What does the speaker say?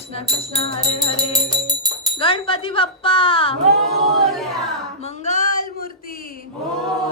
Krishna Krishna Hare Hare. Ganpati Bappa, Mangal Murti.